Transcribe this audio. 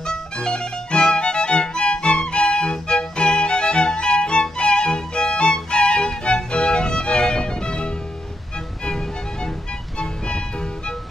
(no speech)